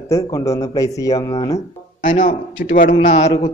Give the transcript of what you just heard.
കൊണ്ടുവന്ന് പ്ലേസ് ചെയ്യാവുന്നതാണ്. അതിന് ചുറ്റുപാടുമുള്ള 6.